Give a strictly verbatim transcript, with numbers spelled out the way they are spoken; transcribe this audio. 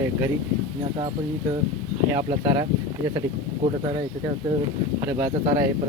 घरी. आणि आता आपण इथं आहे आपला चारा, त्याच्यासाठी कोरडा चारा आहे, त्याच्यानंतर हरभऱ्याचा चारा आहे. परत.